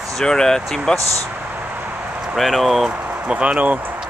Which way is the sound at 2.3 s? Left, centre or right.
Centre.